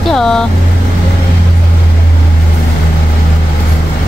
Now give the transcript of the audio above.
Chứ.